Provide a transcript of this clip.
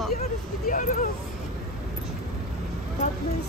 Gidiyoruz, gidiyoruz. Tatlı.